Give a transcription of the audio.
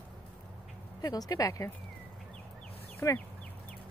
Pickles, get back here. Come here.